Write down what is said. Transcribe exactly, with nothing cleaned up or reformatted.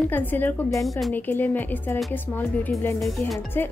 Concealer को blend करने के लिए मैं इस तरह के small beauty blender की हेल्प से।